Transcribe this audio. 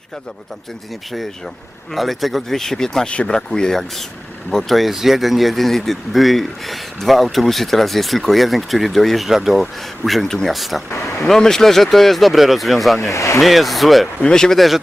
Szkoda, bo tamtędy nie przejeżdżam. Ale tego 215 brakuje, bo to jest jeden, jedyny, były dwa autobusy, teraz jest tylko jeden, który dojeżdża do Urzędu Miasta. No myślę, że to jest dobre rozwiązanie. Nie jest złe. Mi się wydaje, że